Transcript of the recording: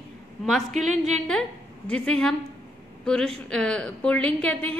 Masculine gender जिसे हम पुरुष पुल्लिंग कहते हैं।